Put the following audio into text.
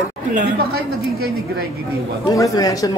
Di ba kayo naging kayo ni Greg Liwag? Yun yung mention mo.